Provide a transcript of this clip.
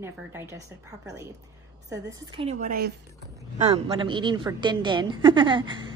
Never digested properly. So this is kind of what I'm eating for din din.